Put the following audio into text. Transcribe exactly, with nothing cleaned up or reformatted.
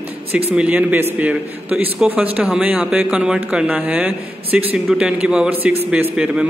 Six million base pair. तो इसको first हमें यहाँ पे कन्वर्ट करना है six into ten की power six base pair में।